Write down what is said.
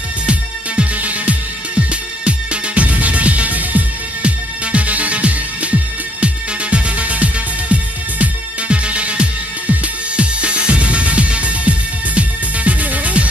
(no speech)